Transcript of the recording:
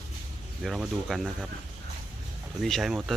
เดี๋ยวเรามาดูกันนะครับ ตัวนี้ใช้มอเตอร์